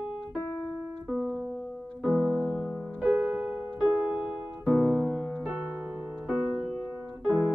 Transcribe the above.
(no speech)